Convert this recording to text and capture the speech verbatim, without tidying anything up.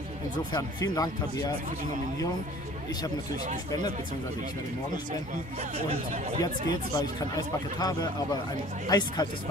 Insofern vielen Dank, Tabea, für die Nominierung. Ich habe natürlich gespendet, beziehungsweise ich werde morgen spenden. Und jetzt geht's, weil ich kein Eisbucket habe, aber ein eiskaltes